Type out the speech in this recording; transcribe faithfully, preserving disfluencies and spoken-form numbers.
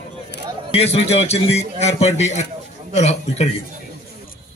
TS నుంచి వచ్చింది AR party అందరూ ఇక్కడికి.